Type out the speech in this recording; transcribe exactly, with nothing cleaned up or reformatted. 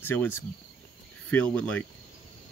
So it's filled with like.